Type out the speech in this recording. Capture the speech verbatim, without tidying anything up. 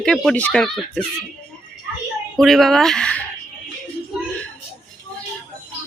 পরিষ্কার করতেছে। পুরি বাবা।